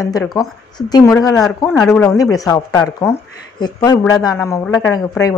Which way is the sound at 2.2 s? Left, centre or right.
Centre.